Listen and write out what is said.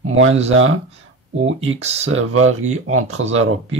moins 1 où x varie entre 0 pi.